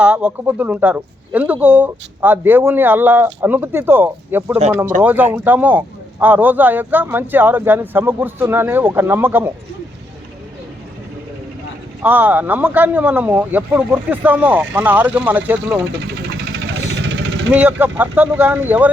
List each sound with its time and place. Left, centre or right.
0.0 s speech: centre
12.0 s speech: centre
17.1 s vehicle: right
17.5 s speech: centre